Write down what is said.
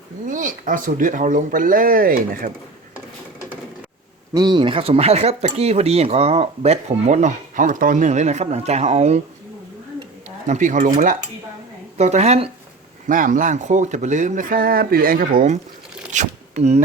นี่เอาสูตรเดือดเฮาลงไปเลยนะครับ นี่นะครับ สมมาครับ ตะกี้พอดีอย่างก็แบตผมหมดเนาะ เฮาก็ต่อเนื่องเลยนะครับ หลังจากเฮาเอาน้ำพริกเฮาลงมาละ ต่อจากนั้นน้ำล้างโคกจะบ่ลืมนะครับ ปี้แอนครับผม